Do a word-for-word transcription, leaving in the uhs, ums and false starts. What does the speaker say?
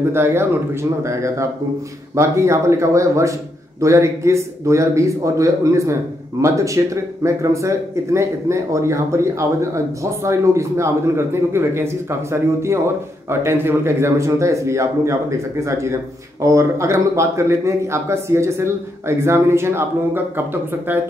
बताया गया, नोटिफिकेशन में बताया गया था आपको। बाकी यहाँ पर लिखा हुआ है वर्ष दो हज़ार इक्कीस, दो हज़ार बीस और दो हज़ार उन्नीस में मध्य क्षेत्र में क्रमशः इतने इतने, और यहाँ पर ये आवेदन बहुत सारे लोग इसमें आवेदन करते हैं क्योंकि वैकेंसीज काफ़ी सारी होती हैं और टेंथ लेवल का एग्जामिनेशन होता है, इसलिए आप लोग यहाँ पर देख सकते हैं सारी चीज़ें। और अगर हम लोग बात कर लेते हैं कि आपका C H S L examination आप लोगों का कब तक हो सकता है।